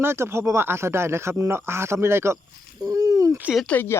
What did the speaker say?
น่าจะพอประมาณอาถ้าได้นะครับเนาะถ้าไม่ได้ก็ เสียใจอย่า